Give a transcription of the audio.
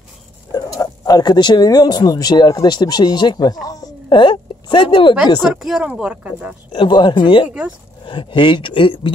Arkadaşa veriyor musunuz bir şey? Arkadaş da bir şey yiyecek mi? He? Sen ne Ben bakıyorsun? korkuyorum bu arkadaş. Bu niye? Göz Hey, bir